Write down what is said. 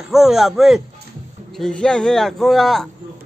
Cola, pues. Si se hace la cola.